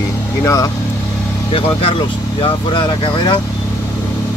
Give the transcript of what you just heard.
Y nada, que Juan Carlos, ya fuera de la carrera.